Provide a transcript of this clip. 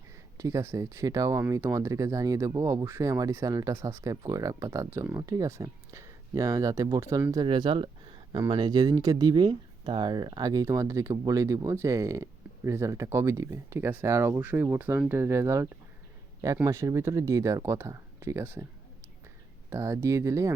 ঠিক আছে, সেটাও আমি তোমাদেরকে জানিয়ে দেবো। অবশ্যই আমার এই চ্যানেলটা সাবস্ক্রাইব করে রাখবা তার জন্য, ঠিক আছে, যাতে বোর্ড চ্যালেঞ্জের রেজাল্ট মানে যেদিনকে দিবে তার আগেই তোমাদেরকে বলে দিব যে রেজাল্টটা কবে দিবে, ঠিক আছে। আর অবশ্যই বোর্ড চ্যালেঞ্জের রেজাল্ট এক মাসের ভিতরে দিয়ে দেওয়ার কথা, ঠিক আছে। তা দিয়ে দিলেই।